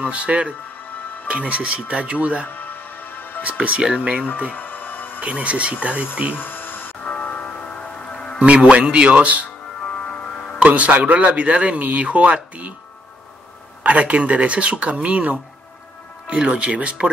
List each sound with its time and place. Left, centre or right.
0.0 s speech: right
2.4 s music: left
3.4 s speech: right
4.5 s music: left
5.2 s speech: right
6.3 s a sound: left
7.1 s music: left
8.4 s speech: right
9.8 s music: left
10.6 s speech: right
13.8 s speech: right